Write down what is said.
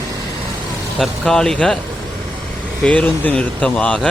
தற்காலிக பேருந்து நிறுத்தமாக.